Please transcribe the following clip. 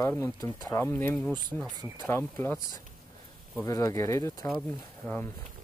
Und den Tram nehmen mussten auf dem Tramplatz, wo wir da geredet haben.